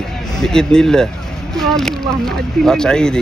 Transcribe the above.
بإذن الله. غالب الله ما عندي. غتعيدي.